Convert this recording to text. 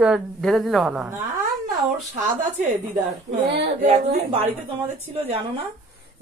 ঢেলে দিলে ভালো হয়। না না, ওর স্বাদ আছে দিদার। এতদিন বাড়িতে তোমাদের ছিল জানো না।